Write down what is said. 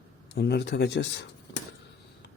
Onları takacağız.